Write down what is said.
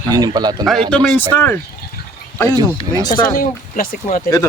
Yun yung palatandaan. Ah, ito main star. Ayun oh, main star. Saan yung plastic mo, ate? Ito.